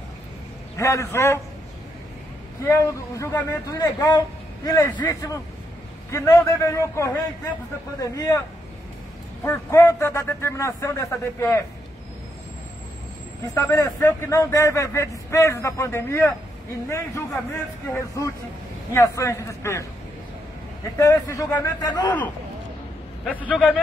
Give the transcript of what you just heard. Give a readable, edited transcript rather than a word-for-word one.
Realizou, que é um julgamento ilegal, ilegítimo, que não deveria ocorrer em tempos de pandemia por conta da determinação dessa DPF, que estabeleceu que não deve haver despejos da pandemia e nem julgamentos que resultem em ações de despejo. Então esse julgamento é nulo. Esse julgamento